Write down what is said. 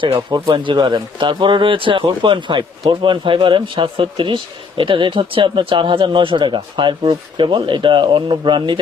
টাকা, 4.0 RM। তারপরে রয়েছে 4.5 RM 736, এটা রেট হচ্ছে আপনার 4900 টাকা। ফায়ার প্রুফ কেবল, এটা অন্য ব্র্যান্ড নিতে।